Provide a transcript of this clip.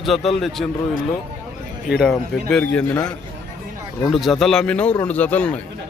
జతలు తెచ్చిండ్రు వీళ్ళు. ఈడ పెబ్బేరుకి చెందిన 2 జతలు అమ్మినావు, 2 జతలు ఉన్నాయి.